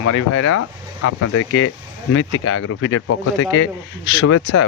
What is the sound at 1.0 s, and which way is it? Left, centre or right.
Speech, left.